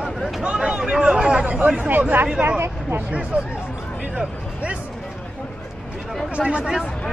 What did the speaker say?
Dat is in St. Louis.